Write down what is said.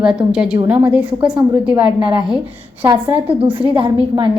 तुमच्या जीवनामध्ये सुखसमृद्धी वाढणार आहे. शास्त्रात दुसरी धार्मिक मान्यता.